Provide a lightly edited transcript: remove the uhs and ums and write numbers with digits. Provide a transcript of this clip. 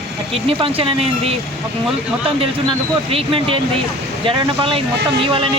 Kidney function అనేది మొత్తం తెలుసున్నందుకు treatment ఏంది జరగడం వల్ల ఇది మొత్తం మీ వల్లనే.